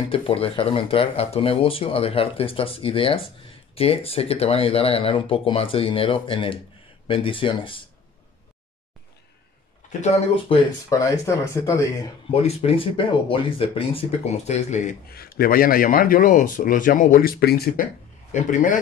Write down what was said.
Por dejarme entrar a tu negocio, a dejarte estas ideas que sé que te van a ayudar a ganar un poco más de dinero en él. Bendiciones. ¿Qué tal, amigos? Pues para esta receta de bolis príncipe o bolis de príncipe, como ustedes le vayan a llamar, yo los llamo bolis príncipe. En primera